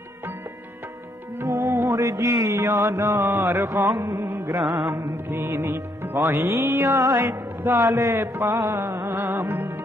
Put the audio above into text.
মোৰ জীৱনৰ সংগ্ৰামখিনি ফঁহিয়াই চালে পাম।